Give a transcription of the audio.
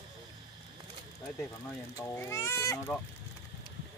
Đấy, tê qhov no ntau pem no rau.